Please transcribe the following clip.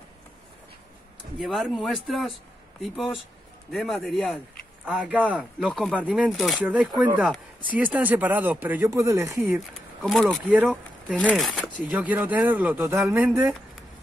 Llevar nuestros tipos de material. Acá, los compartimentos, si os dais cuenta, sí están separados, pero yo puedo elegir cómo lo quiero tener. Si yo quiero tenerlo totalmente